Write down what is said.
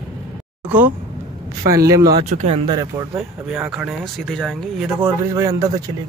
देखो फाइनली हम लोग आ चुके हैं अंदर एयरपोर्ट में। अभी यहाँ खड़े हैं, सीधे जाएंगे। ये देखो और ब्रिज भाई अंदर तक चली।